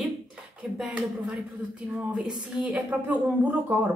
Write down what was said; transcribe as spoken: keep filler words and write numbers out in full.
Che bello provare i prodotti nuovi. Sì, è proprio un burro corpo.